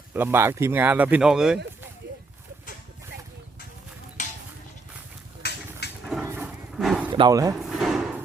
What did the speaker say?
ลำบากทีมงานแล้วพี่น้องเอ้ย เดาเลย